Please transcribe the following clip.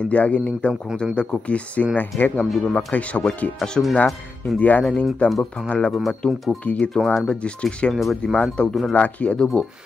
ꯏꯟꯗꯤꯌꯥꯒꯤ ꯅꯤꯡꯇꯝ ꯈꯣꯡꯖꯪꯗ ꯀꯨꯀꯤꯁꯤꯡꯅ ꯍꯦꯛ ꯉꯝꯂꯤꯕ ꯃꯈꯩ ꯁꯧꯒꯠꯈꯤ। ꯑꯁꯨꯝꯅ ꯏꯟꯗꯤꯌꯥꯅ ꯅꯤꯡꯇꯝꯕ ꯐꯪꯍꯜꯂꯕ ꯃꯇꯨꯡ ꯀꯨꯀꯤꯒꯤ ꯇꯣꯉꯥꯟꯕ ꯗꯤꯁꯇ꯭ꯔꯤꯛ ꯁꯦꯝꯅꯕ ꯗꯤꯃꯥꯟ ꯇꯧꯗꯨꯅ ꯂꯥꯛꯈꯤ। ꯑꯗꯨꯕꯨ।